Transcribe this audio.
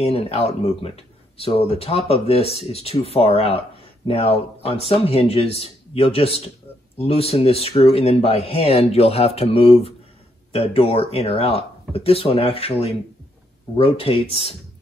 In and out movement. So the top of this is too far out. Now, on some hinges, you'll just loosen this screw and then by hand, you'll have to move the door in or out. But this one actually rotates.